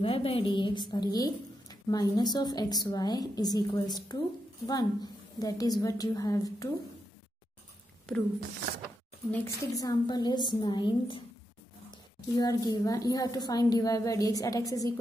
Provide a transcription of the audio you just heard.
By dx और ये minus of xy is equals to 1. That is what you have to prove. Next example is ninth. You are given, you have to find dy by dx at x is equal.